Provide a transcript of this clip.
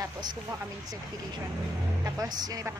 Tapos, kumuha kami ng certification. Tapos, yun.